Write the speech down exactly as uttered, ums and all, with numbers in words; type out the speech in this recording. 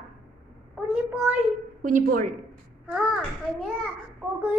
കുഞ്ഞിപ്പോൾ. കുഞ്ഞിപ്പോൾ. ആ, അങ്ങനെ.